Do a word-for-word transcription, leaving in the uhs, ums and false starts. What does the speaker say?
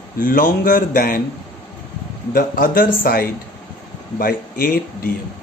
longer than the other side by eight D M.